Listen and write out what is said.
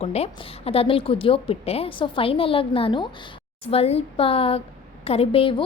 ಅದಾದಮೇಲೆ ಕುದಿಯೋಕೆ ಬಿಟ್ಟೆ. ಸೊ ಫೈನಲಾಗಿ ನಾನು ಸ್ವಲ್ಪ ಕರಿಬೇವು.